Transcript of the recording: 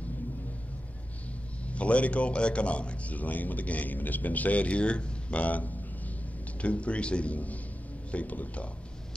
Political economics is the name of the game, and it's been said here by the two preceding people who talked.